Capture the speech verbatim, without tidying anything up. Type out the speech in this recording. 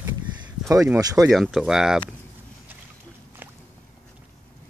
Hogy most hogyan tovább?